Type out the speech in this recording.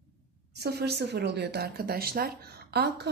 0 0 oluyordu arkadaşlar.